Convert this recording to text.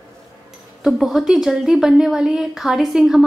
तो बहुत ही जल्दी बनने वाली ये खारी सिंग हम।